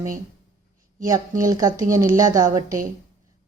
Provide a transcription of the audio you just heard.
ഈ അഗ്നിയിൽ കത്തി ഞാൻ ഇല്ലാതാവട്ടെ.